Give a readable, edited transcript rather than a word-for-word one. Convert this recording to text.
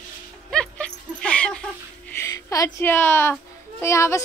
अच्छा, तो यहाँ पर।